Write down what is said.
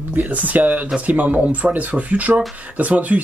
Das ist ja das Thema um Fridays for Future, dass man natürlich